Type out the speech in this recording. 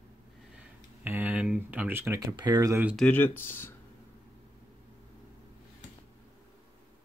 And I'm just going to compare those digits.